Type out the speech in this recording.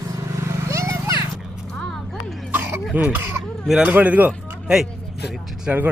మీరు అనుకోండి, ఇదిగో ఏయ్ ఇటు అనుకోండి.